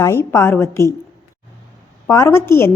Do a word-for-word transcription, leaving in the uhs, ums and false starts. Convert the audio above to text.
ತಾಯಿ ಪಾರ್ವತಿ. ಪಾರ್ವತಿಯನ್ನು.